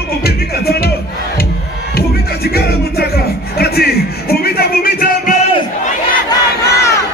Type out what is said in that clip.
Ku bibi katono. Fumita kikala mu ttaka. Kati fumita, fumita mbale.